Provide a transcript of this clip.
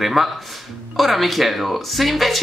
Ma ora mi chiedo, se invece